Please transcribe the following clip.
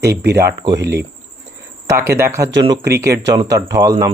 এই বিরাট কোহলি। তাকে দেখার জন্য ক্রিকেট জনতার ঢল।